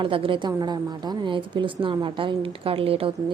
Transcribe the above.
వాళ్ళ దగ్గర అయితే ఉన్నాడు అనమాట. నేనైతే పిలుస్తున్నాను అనమాట, ఇంటికాడ లేట్ అవుతుంది.